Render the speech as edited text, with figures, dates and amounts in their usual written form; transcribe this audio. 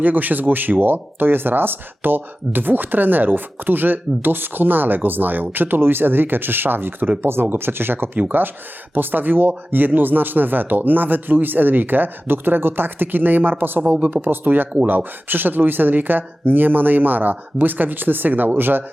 Niego się zgłosiło, to jest raz, to dwóch trenerów, którzy doskonale go znają, czy to Luis Enrique, czy Xavi, który poznał go przecież jako piłkarz, postawiło jednoznaczne weto. Nawet Luis Enrique, do którego taktyki Neymar pasowałby po prostu jak ulał. Przyszedł Luis Enrique, nie ma Neymara. Błyskawiczny sygnał, że